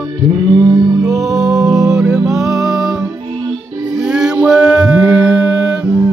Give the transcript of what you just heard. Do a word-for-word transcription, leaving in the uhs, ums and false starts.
Unorema dzimwe.